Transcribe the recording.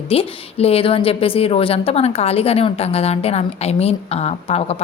లేదు అని చెప్పేసి రోజంతా మనం ఖాళీగానే ఉంటాం కదా, అంటే I mean ఒక.